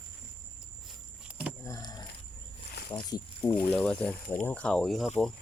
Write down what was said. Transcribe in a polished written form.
ว่าสิกู้แล้วว่าซั่น ก็ยังเข้าอยู่ครับผม